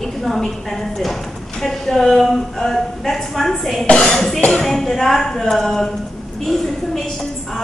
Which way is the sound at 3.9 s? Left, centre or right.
Left.